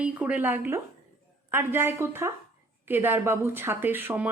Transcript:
করে লাগলো। আর যায় কোথা? কেদারবাবু ছাতের সমান।